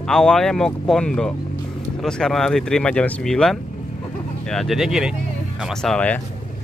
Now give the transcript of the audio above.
Awalnya mau ke pondok, terus karena diterima jam 9, ya jadinya gini, nggak masalah ya.